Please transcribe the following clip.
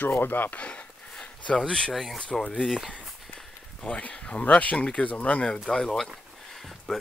Drive up. So I'll just show you inside here. Like, I'm rushing because I'm running out of daylight, but